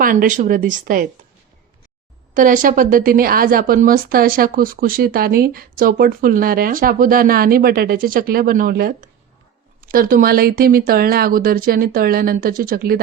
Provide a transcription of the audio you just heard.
पांढरे शुभ्र दिसत आहेत. तर अशा पद्धतीने आज आपण मस्त अशा खुसखुशीत आणि चौपट फुलणाऱ्या साबुदाणा आणि बटाट्याच्या चकल्या बनवल्यात. तर तुम्हाला इथे मी तळण्या अगोदरची आणि तळल्यानंतरची चकली.